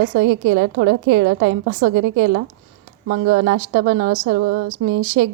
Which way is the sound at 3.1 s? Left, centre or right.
Right.